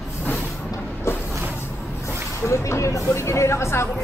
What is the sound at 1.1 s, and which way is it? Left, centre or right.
Vehicle, left.